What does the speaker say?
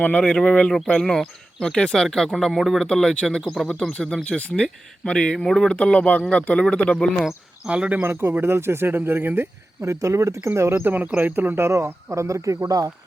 20,000 రూపాయలను ఒకేసారి కాకుండా 3 విడతల్లో ఇచ్చేందుకు ప్రభుత్వం సిద్ధం చేసింది. మరి 3 విడతల్లో భాగంగా తొలి విడత డబ్బులను ఆల్రెడీ మనకు విడుదల చేసేయడం జరిగింది. మరి తొలి విడత కింద ఎవరైతే మనకు రైతులు ఉంటారో వారందరికీ కూడా